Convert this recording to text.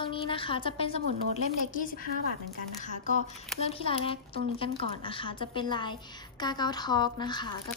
ตรงนี้นะคะจะเป็นสมุดโน้ตเล่มเล็ก 25 บาทเหมือนกันนะคะ ก็เริ่มที่ลายแรกตรงนี้กันก่อนนะคะ จะเป็นลายกาเกาทอกนะคะก็